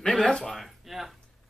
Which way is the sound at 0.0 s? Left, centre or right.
Centre.